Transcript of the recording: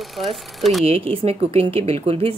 first तो ये कि इसमें कुकिंग की बिल्कुल भी